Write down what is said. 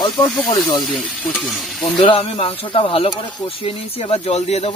অল্প অল্প করে জল দিয়ে কষিয়ে নেব। বন্ধুরা, আমি মাংসটা ভালো করে কষিয়ে নিয়েছি, এবার জল দিয়ে দেবো।